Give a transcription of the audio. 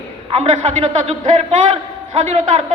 আমরা স্বাধীনতা যুদ্ধের পর স্বাধীনতার।